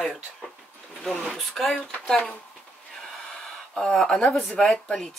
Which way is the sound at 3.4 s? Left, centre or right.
Centre.